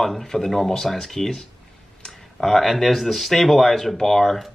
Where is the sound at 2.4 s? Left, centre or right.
Centre.